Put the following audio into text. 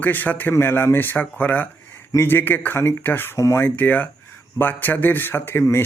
লোকের সাথে মেলামেশা করা, নিজেকে খানিকটা সময় দেয়া, বাচ্চাদের সাথে।